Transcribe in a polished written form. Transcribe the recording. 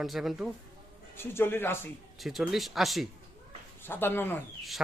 172 46 80। 46 80। 57 9।